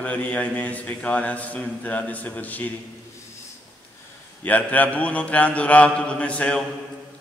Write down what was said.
Călării ai mers pe calea sfântă a desăvârșirii. Iar prea bunul, prea înduratul Dumnezeu,